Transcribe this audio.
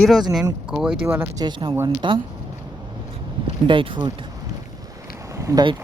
ఈరోజు నేను కువైటీ వాళ్ళకి చేసిన వంట diet food. Diet.